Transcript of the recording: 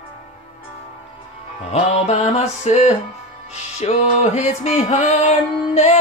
All by myself, sure hits me hard.